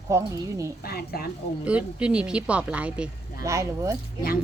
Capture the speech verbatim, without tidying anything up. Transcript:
ของดีอยู่นี่ ป้าสามองค์ อยู่อยู่นี่ผีปอบหลายติ หลายเลยเว้ย ยัง